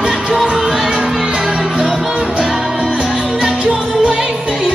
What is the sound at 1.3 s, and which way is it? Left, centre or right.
Music, right.